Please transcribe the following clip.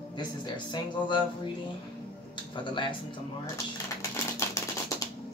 This is their single love reading for the last week of March.